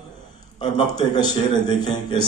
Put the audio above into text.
और मक्ते का शेर है, देखें कि।